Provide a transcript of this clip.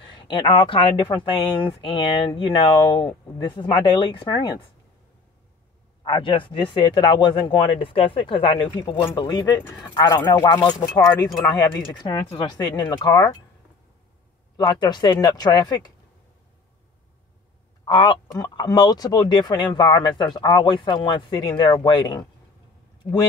And all kind of different things. And, you know, this is my daily experience. I just said that I wasn't going to discuss it because I knew people wouldn't believe it. I don't know why multiple parties, when I have these experiences, are sitting in the car like they're setting up traffic. All multiple different environments, there's always someone sitting there waiting. When